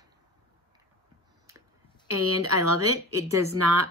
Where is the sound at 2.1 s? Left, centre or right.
Right.